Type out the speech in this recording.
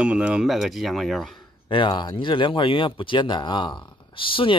能不能卖个几千块钱吧？哎呀，你这两块永远不简单啊！10年。